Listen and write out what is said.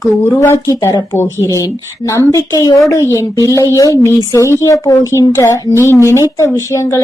உருவாக்கி தரப்போகிறேன். நம்பிக்கையோடு என் பிள்ளையே, நீ செய்ய போகின்ற நீ நினைத்த விஷயங்களை.